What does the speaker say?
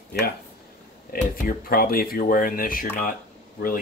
Yeah. If you're wearing this, you're not really